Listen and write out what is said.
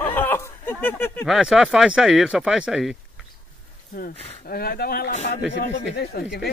Vai, só faz isso aí, ele só faz isso aí. Vai dar uma relapada no Valdomiro, quer ver?